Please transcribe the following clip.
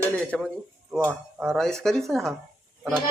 झाली याच्यामध्ये. वा, राईस कधीच आहे हा.